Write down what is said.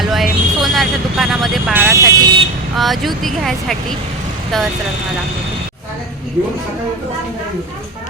आलो आहे मी सोनारच्या दुकानामध्ये बाळासाठी ज्योती घ्यायसाठी. तर चला तुम्हाला दाखवते.